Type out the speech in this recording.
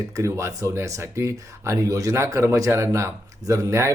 शेतकरी वाचवण्यासाठी आणि योजना कर्मचाऱ्यांना जर न्याय.